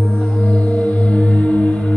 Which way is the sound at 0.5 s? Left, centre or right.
Left.